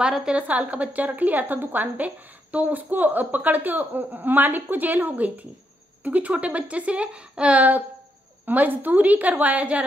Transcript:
12-13 साल का बच्चा रख लिया था दुकान पे, तो उसको पकड़ के मालिक को जेल हो गई थी, क्योंकि छोटे बच्चे से मजदूरी करवाया जा रहा।